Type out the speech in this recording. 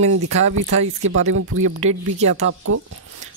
मैंने दिखाया भी था, इसके बारे में पूरी अपडेट भी किया था आपको।